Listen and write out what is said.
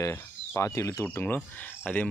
பாத்தி இழுத்து விட்டுங்களோ அதே.